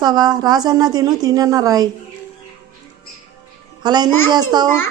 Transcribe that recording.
రాసన్నా తిను, తినన్నా రాయి. అలా ఎందుకు చేస్తావు?